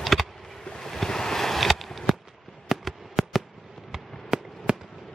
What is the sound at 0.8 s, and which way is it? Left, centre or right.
Vehicle, centre.